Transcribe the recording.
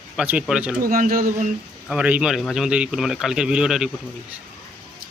5 minute পরে চলো। একটু গান চালাতে পারেন। আবার এই মারে মাঝে মধ্যে রিপোর্ট, মানে কালকের ভিডিওটা রিপোর্ট মারি গেছে।